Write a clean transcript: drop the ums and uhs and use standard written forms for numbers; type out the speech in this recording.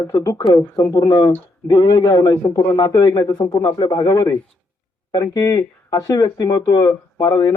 दुःख संपूर्ण देवळे गाव नाही, संपूर्ण नातेवाईक नाही, तर संपूर्ण आपल्या भागावर आहे. कारण की असे व्यक्तिमत्व महाराज.